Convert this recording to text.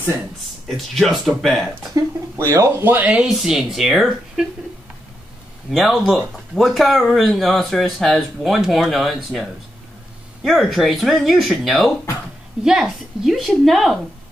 Sense. It's just a bet. We don't want any scenes here. Now look, what kind of rhinoceros has one horn on its nose? You're a tradesman, you should know. Yes, you should know.